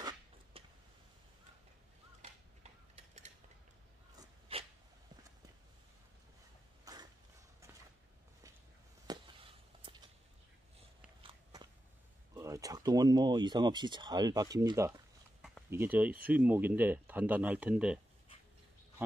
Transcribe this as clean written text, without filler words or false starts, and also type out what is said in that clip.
작동은 뭐 이상 없이 잘 박힙니다. 이게 저 수입목인데 단단할 텐데.